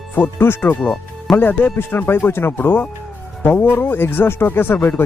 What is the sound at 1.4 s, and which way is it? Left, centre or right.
Speech, left.